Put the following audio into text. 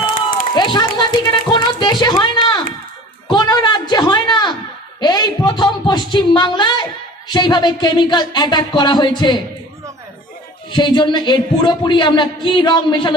এ সাংঘাতিক, এটা কোনো দেশে হয় না, কোনো রাজ্যে হয় না। এই প্রথম পশ্চিম বাংলায় সেইভাবে কেমিক্যাল অ্যাটাক করা হয়েছে। সেই জন্য এর পুরোপুরি আমরা কি রং মেশানো।